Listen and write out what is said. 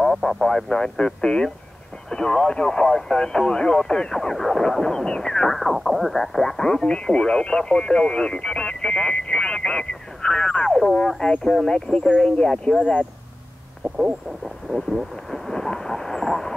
Alpha 5915. Roger 5920. 4 Alpha Hotel Zulu. 4 Echo Mexico India, QZ.